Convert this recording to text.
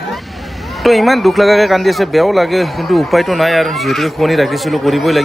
তো ইমান দুখ লগাকৈ কান্দি আছে, বেয়াও লাগে, কিন্তু উপায়তো নাই আৰু, যিহেতুকে খোৱনি ৰাখিছিলোঁ, কৰিবই লাগিব।